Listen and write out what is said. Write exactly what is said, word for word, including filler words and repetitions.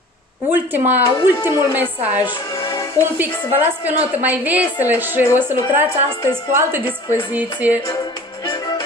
Ultima, ultimul mesaj. Un pic să vă las pe o notă mai veselă și o să lucrați astăzi cu altă dispoziție.